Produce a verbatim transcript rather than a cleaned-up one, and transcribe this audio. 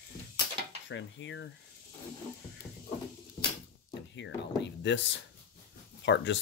Trim here and here. And I'll leave this part just